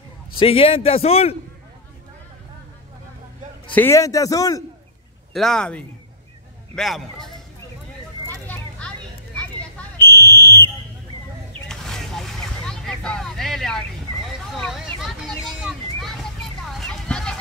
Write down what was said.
Siguiente azul. Siguiente azul. Lavi. Veamos.